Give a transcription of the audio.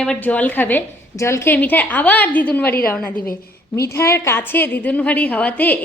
আবার জল খাবে, জল খেয়ে মিঠাই আবার দিদুন বাড়ি রওনা দিবে। মিঠাইয়ের কাছে দিদুন বাড়ি হওয়াতে।